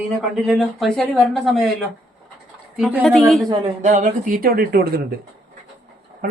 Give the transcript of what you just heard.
ഇതിനെ കണ്ടില്ലല്ലോ. വൈശാലി വരേണ്ട സമയമായല്ലോ. തീറ്റ വരേണ്ട സമയം. ഇതാ അവർക്ക് തീറ്റ അവിടെ ഇട്ട് കൊടുത്തിട്ടുണ്ട്.